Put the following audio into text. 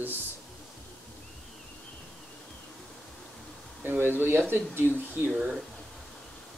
Anyways, what you have to do here.